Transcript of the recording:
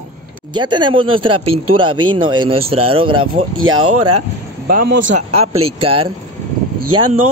Ya tenemos nuestra pintura vino en nuestro aerógrafo y ahora vamos a aplicar ya no